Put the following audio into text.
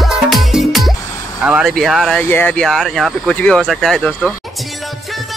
हमारे बिहार है, ये है बिहार, यहाँ पे कुछ भी हो सकता है दोस्तों।